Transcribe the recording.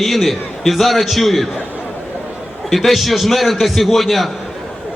І зараз чують. І те, що Жмеринка сьогодні.